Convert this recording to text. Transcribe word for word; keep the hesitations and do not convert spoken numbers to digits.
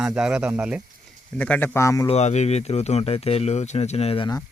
జాగ్రత్తగా ఉండాలి. ఎందుకంటే పాములు అవి ఇవి తిరుగుతూ ఉంటాయి, తేళ్ళు చిన్న చిన్న ఏదైనా.